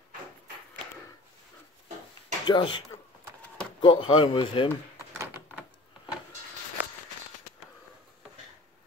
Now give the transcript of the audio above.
Just got home with him.